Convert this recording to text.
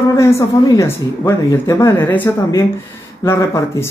Errores en esa familia, sí. Bueno, y el tema de la herencia también, la repartición.